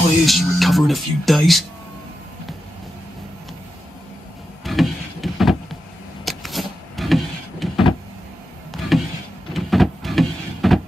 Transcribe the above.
I hear she recover in a few days.